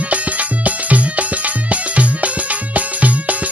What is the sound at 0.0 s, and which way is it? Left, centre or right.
Music, right.